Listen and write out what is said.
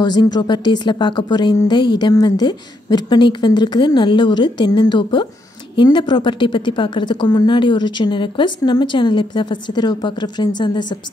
Housing ப்ராப்பர்ட்டிஸில் பார்க்க போகிற இந்த இடம் வந்து விற்பனைக்கு வந்திருக்குது. நல்ல ஒரு தென்னந்தோப்பு. இந்த ப்ராப்பர்ட்டி பற்றி பார்க்குறதுக்கு முன்னாடி ஒரு சின்ன ரெக்வஸ்ட், நம்ம சேனலை இப்போ தான் ஃபஸ்ட்டு தடவை பார்க்குற ஃப்ரெண்ட்ஸ் அந்த